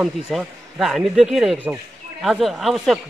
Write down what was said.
कम्ती छ र हामी देखिरहेको छौँ। आज आवश्यक।